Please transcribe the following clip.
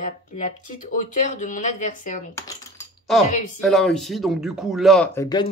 La petite hauteur de mon adversaire. Donc, j'ai réussi. Elle a réussi. Donc du coup, là, elle gagne.